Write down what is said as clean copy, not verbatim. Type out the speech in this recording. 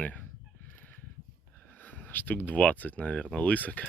Штук 20, наверное, лысок.